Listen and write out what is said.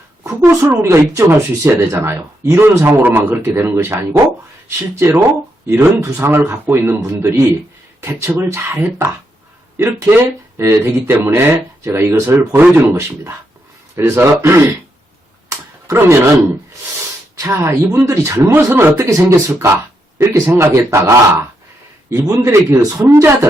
그것을 우리가 입증할 수 있어야 되잖아요. 이론상으로만 그렇게 되는 것이 아니고 실제로 이런 두상을 갖고 있는 분들이 개척을 잘했다. 이렇게 되기 때문에 제가 이것을 보여주는 것입니다. 그래서 그러면은 자, 이분들이 젊어서는 어떻게 생겼을까? 이렇게 생각했다가 이분들의 그 손자들